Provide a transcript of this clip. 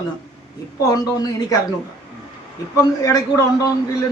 ഇപ്പോൾ ഉണ്ടോയെന്ന് എനിക്കറിഞ്ഞൂടാ. ഇപ്പം ഇടയ്ക്കൂടെ ഉണ്ടോയെങ്കിലും.